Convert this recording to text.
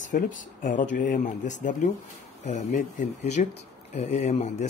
فيليبس، راديو AM and SW، made in Egypt، AM and.